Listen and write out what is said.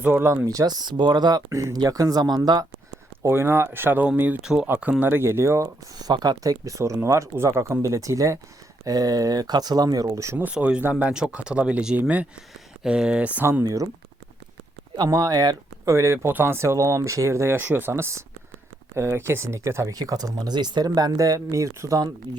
Zorlanmayacağız. Bu arada yakın zamanda oyuna Shadow Mewtwo akınları geliyor. Fakat tek bir sorunu var. Uzak akın biletiyle katılamıyor oluşumuz. O yüzden ben çok katılabileceğimi sanmıyorum. Ama eğer öyle bir potansiyel olan bir şehirde yaşıyorsanız kesinlikle tabii ki katılmanızı isterim. Ben de Mewtwo'dan